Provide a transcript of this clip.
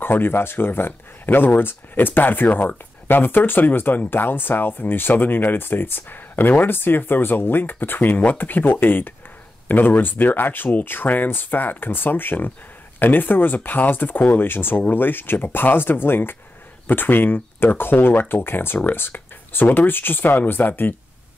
cardiovascular event. In other words, it's bad for your heart. Now, the third study was done down south in the southern United States, and they wanted to see if there was a link between what the people ate, in other words, their actual trans fat consumption, and if there was a positive correlation, so a relationship, a positive link between their colorectal cancer risk. So what the researchers found was that the